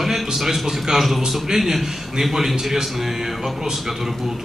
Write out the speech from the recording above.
Постараюсь после каждого выступления наиболее интересные вопросы, которые будут.